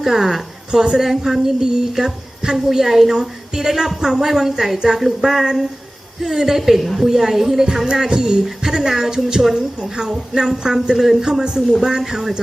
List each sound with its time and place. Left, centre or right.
0.0 s a woman's voice: centre
11.3 s a woman's voice: centre